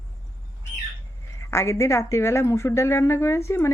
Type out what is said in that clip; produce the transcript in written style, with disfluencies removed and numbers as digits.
আগের দিন রাত্রিবেলা মুসুর ডাল রান্না করেছি, মানে।